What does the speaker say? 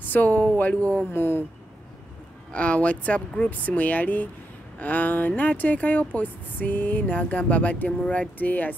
So waliwo mu WhatsApp groups mwe yali n'ateekayo posts n'agamba abadde mulwadde.